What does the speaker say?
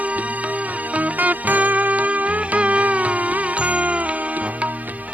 (no speech)